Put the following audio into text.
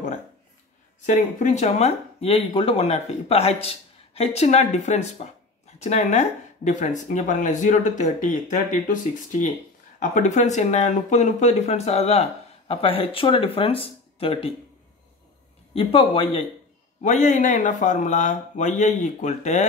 போகிறேன். சரி, புரிஞ்சாமா? A equal to 105. இப்போ ஹெச்னா டிஃப்ரென்ஸ்ப்பா. ஹெச்னா என்ன? டிஃப்ரென்ஸ். இங்கே பாருங்களேன், 0 to 30, 30 to 60. அப்போ டிஃப்ரென்ஸ் என்ன? 30 30 டிஃப்ரென்ஸ் ஆகுதா? அப்போ ஹெச்சோட டிஃப்ரென்ஸ் 30. இப்போ ஒய்ஐ, ஒய்ஐனா என்ன formula? Yi equal to